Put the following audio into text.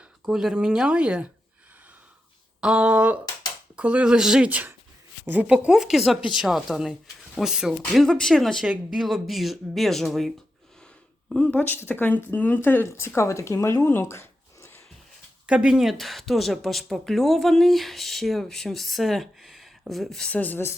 Колір міняє. А коли лежить в упаковці запечатаний, ось о, він взагалі наче як біло-бежевий. Ну, бачите, така цікавий такий малюнок. Кабінет теж пошпакльований. Ще, в общем, все з.